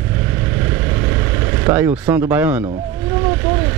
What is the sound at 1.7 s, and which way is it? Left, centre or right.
Speech, centre.